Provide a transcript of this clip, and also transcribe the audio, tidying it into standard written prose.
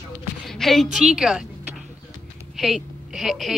Hey, Tika. Hey, hey, hey.